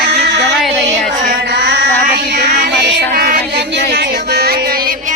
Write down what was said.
ગીત ગવાઈ રહ્યા છે. તો આ બધી બહેનો મારે સાંજીના ગીત ગાય છે.